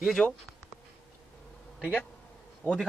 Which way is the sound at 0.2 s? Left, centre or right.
Left.